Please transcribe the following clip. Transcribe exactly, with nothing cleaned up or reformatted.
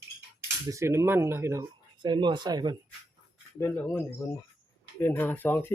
ไปซื้อน้ำมันนะพี่น้องใส่มอไซค์เพิ่น เดินเอาเงินให้เพิ่น เดินหาสองที่